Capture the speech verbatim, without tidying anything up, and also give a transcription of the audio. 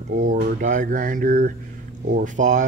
or die grinder or file.